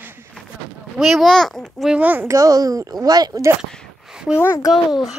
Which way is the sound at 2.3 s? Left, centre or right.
Right.